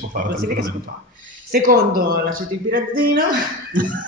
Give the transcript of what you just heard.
Può fare Classifica si può fare. Secondo la cetilpirazina.